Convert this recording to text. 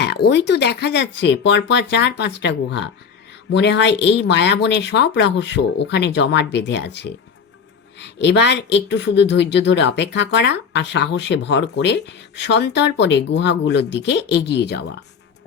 ওই তো দেখা যাচ্ছে পরপর 4-5টা গুহা। মনে হয় এই মায়াবনের সব রহস্য ওখানে জমাট বেঁধে আছে। এবার একটু শুধু ধৈর্য ধরে অপেক্ষা করা আর সাহসে ভর করে সন্তর্পণে গুহাগুলোর দিকে এগিয়ে যাওয়া।